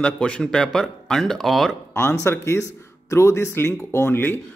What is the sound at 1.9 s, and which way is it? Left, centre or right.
Speech, left.